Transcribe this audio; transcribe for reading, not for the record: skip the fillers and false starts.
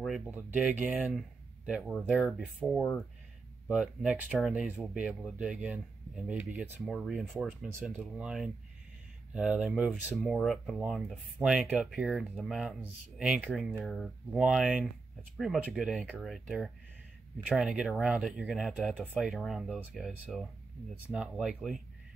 Were able to dig in that were there before, but next turn these will be able to dig in and maybe get some more reinforcements into the line. They moved some more up along the flank up here into the mountains, anchoring their line. That's pretty much a good anchor right there. You're trying to get around it, you're going to have to fight around those guys, so it's not likely.